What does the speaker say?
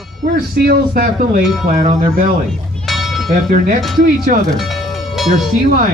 Where seals have to lay flat on their belly. If they're next to each other, they're sea lions.